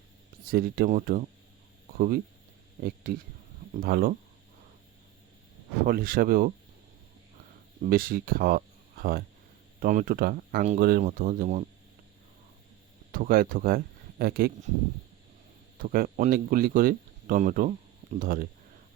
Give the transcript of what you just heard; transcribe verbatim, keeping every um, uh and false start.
Cherry tomato খুবই একটি ভালো ফল হিসাবেও বেশি খাওয়া হয়। টমেটোটা আঙ্গুরের মতো, যেমন থোকায় থোকায় এক এক থোকায় অনেকগুলি করে টমেটো ধরে।